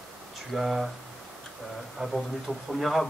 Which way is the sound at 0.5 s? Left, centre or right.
Centre.